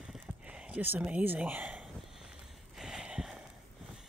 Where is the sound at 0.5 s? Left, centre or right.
Right.